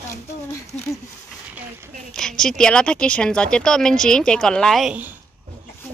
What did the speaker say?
Chỉ tiền là ta kia sân gió chỉ tôi mình chỉ còn lại.